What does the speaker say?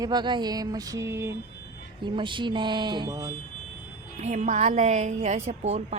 हे बघा, हे मशीन, ही मशीन आहे. हे माल आहे. हे अशा पोल.